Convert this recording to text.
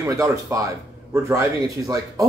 My daughter's 5. We're driving and she's like, oh.